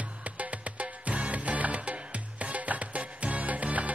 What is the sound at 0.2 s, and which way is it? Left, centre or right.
Music, right.